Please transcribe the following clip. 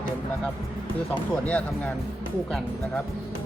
Temp นะครับ คือ 2 ส่วนเนี้ทำงานคู่กันนะครับ